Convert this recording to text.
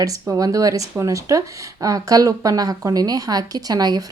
1.5 ಸ್ಪೂನಷ್ಟು ಕಲ್ಲು ಉಪ್ಪನ್ನು ಹಾಕ್ಕೊಂಡಿನಿ. ಹಾಕಿ ಚೆನ್ನಾಗಿ.